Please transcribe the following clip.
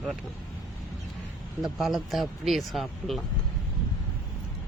இந்த பழத்தை அப்படியே சாப்பிடலாம்.